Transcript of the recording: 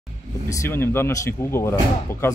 Potpisivanjem današnjih ugovora pokazali